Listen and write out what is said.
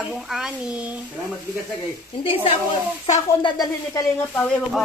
Bagong ani. Salamat bigas sa kay. Hindi, sako ang dadalhin ni Kalinga Pao. Eh, wag mo.